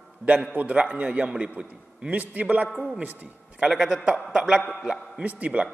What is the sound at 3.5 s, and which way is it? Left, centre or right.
A man's voice, centre.